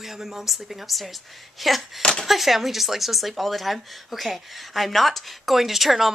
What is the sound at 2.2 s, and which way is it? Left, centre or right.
Speech, centre.